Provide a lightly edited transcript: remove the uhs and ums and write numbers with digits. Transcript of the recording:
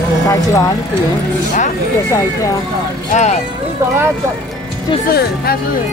介紹下呢個嘢，啊，介紹一下。哎，呢個咧就是它是。